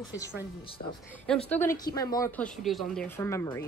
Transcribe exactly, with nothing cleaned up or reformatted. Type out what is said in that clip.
With his friends and stuff. And I'm still gonna keep my Mario Plush videos on there for memory.